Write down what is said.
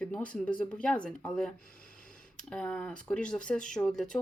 Відносин без зобов'язань, але, скоріш за все, що для цього.